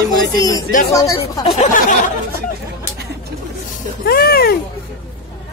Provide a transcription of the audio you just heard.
Jacuzzi. Hey!